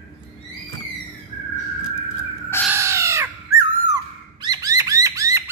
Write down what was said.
(no speech)